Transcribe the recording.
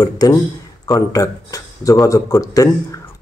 করতেন, কন্ট্যাক্ট যোগাযোগ করতেন।